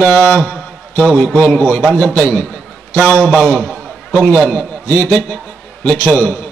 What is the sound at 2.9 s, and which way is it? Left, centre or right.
Speech, left.